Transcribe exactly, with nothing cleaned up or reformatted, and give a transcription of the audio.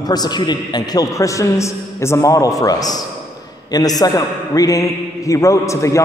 Persecuted and killed Christians is a model for us. In the second reading, he wrote to the young